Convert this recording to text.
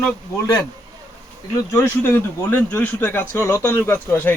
Golden, এগুলো জরি সুতো কিন্তু গোল্ডেন জরি সুতোয় কাজ করা, লতানোর কাজ করা।